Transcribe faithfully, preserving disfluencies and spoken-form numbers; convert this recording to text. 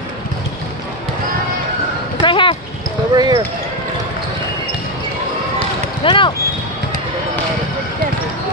It's right here. It's over here. No, no.